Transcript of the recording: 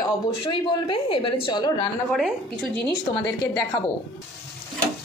অবশ্যই বলবে। এবারে চলো রান্নাঘরে কিছু জিনিস তোমাদেরকে দেখাবো।